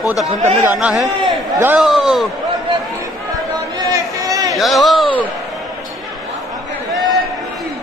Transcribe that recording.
को दर्शन करने जाना है। जय हो, जय हो।